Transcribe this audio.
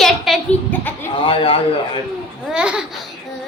ఎట్ట తింటారు? ఆగు, ఆగు, ఆగు.